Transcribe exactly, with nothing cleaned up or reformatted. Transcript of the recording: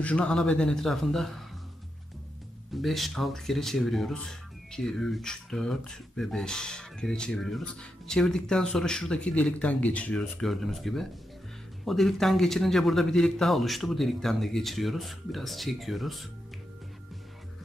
Ucunu ana beden etrafında beş altı kere çeviriyoruz. iki, üç, dört ve beş kere çeviriyoruz. Çevirdikten sonra şuradaki delikten geçiriyoruz gördüğünüz gibi. O delikten geçirince burada bir delik daha oluştu. Bu delikten de geçiriyoruz. Biraz çekiyoruz.